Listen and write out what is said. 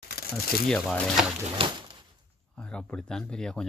அது பெரிய வாழை மரத்தில் அது அப்படித்தான் பெரிய கொஞ்சம்.